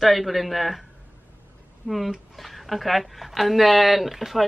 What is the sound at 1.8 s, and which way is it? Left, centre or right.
Speech, centre.